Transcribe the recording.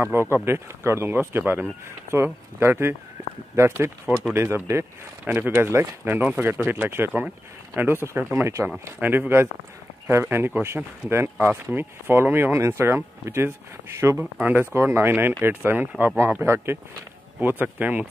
आप लोगों को अपडेट कर दूंगा उसके बारे में। So that's it for today's update, and if you guys like then don't forget to hit like, share, comment and do subscribe to my channel. And if you guys have any question then ask me. Follow me on Instagram which is shubh_9987। आप वहाँ पे आके पूछ सकते हैं मुझसे।